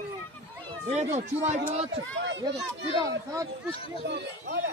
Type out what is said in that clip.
Edo, čuvaj igrače. Edo, Zidane, izađi, pusti.